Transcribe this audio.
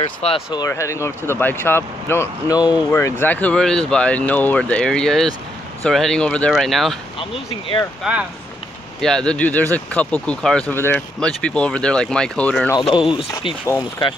It's flat, so we're heading over to the bike shop. I don't know where exactly where it is, but I know where the area is. So we're heading over there right now. I'm losing air fast. Yeah, dude, there's a couple cool cars over there. A bunch of people over there like Mike Hoder and all those people almost crashed.